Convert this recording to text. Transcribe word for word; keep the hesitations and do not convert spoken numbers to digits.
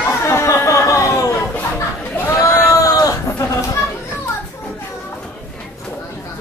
哦。